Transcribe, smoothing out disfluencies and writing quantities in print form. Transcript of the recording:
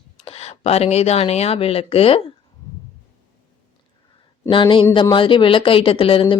பாருங்கள், இது அணையா விளக்கு. நான் இந்த மாதிரி விளக்கு ஐட்டத்திலிருந்து.